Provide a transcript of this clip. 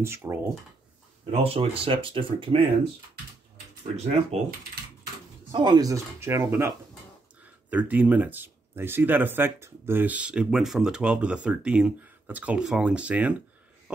Scroll. It also accepts different commands. For example, how long has this channel been up? 13 minutes. Now you see that effect? This, it went from the 12 to the 13. That's called falling sand.